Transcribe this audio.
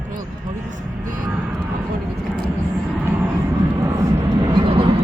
그래갖고 버리고 싶은데 안 버리고. 이거 너무.